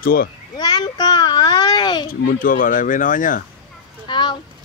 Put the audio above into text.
Chua. Ăn cỏ ơi. Muốn chua vào đây với nó nhá. Không.